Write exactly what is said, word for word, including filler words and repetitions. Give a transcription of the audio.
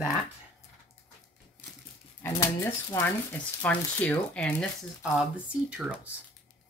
That. And then this one is fun too, and this is of the sea turtles.